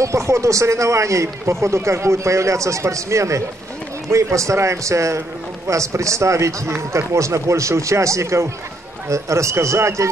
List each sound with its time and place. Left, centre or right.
0.0 s speech: right